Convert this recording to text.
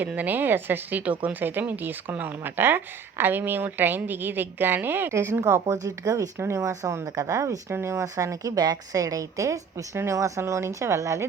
కిందనే SST tokens అయితే మేము తీసుకున్నాం అనమాట. అవి మేము ట్రైన్ దిగ్గానే స్టేషన్కి ఆపోజిట్గా విష్ణు నివాసం ఉంది కదా, విష్ణు నివాసానికి బ్యాక్ సైడ్ అయితే విష్ణు నివాసంలో నుంచే వెళ్ళాలి.